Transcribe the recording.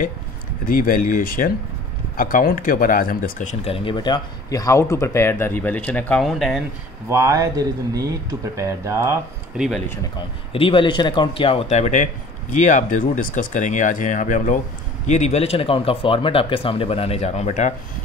Revaluation account के ऊपर आज हम डिस्कशन करेंगे बेटा, कि how to prepare the revaluation account and why there is need to prepare the revaluation account. Revaluation account क्या होता है बेटे, ये आप ज़रूर डिस्कस करेंगे आज यहाँ पे हम लोग। ये रिवैल्यूएशन अकाउंट का फॉर्मेट आपके सामने बनाने जा रहा हूँ बेटा।